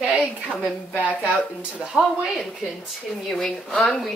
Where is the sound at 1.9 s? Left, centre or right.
Left.